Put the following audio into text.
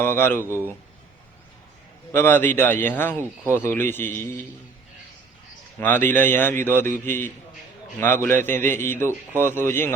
ဝကတို့ကို ပဗ္ဗဇိတရဟန်းဟု ခေါ်ဆိုလေ့ရှိ၏။ ငါသည်လည်း ရဟန်းပြုသောသူဖြစ်၏။ ငါ့ကိုလည်း စင်စစ်ဤသို့ ခေါ်ဆိုခြင်း